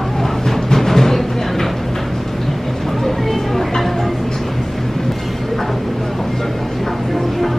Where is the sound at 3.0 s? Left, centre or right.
Centre.